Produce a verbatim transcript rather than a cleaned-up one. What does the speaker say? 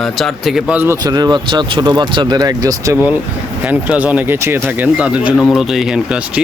চার থেকে পাঁচ বছরের বাচ্চা, ছোট বাচ্চাদের অ্যাডজাস্টেবল হ্যান্ড ক্রাচ অনেকে চেয়ে থাকেন, তাদের জন্য মূলত এই হ্যান্ড ক্রাচটি।